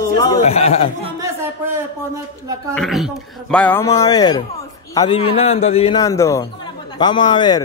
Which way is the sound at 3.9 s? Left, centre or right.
Centre.